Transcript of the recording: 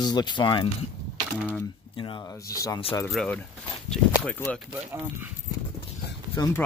Looked fine. You know, I was just on the side of the road, take a quick look, but film.